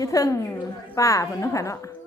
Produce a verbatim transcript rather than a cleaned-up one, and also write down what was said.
อยู่เทิงฟ้าพุ่นเนาะค่ะเนาะ